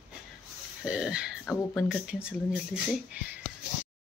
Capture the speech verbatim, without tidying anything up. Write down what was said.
फिर अब ओपन करती हूँ सैलून जल्दी से।